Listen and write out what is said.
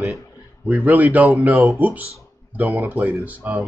it. We really don't know. Oops, don't want to play this.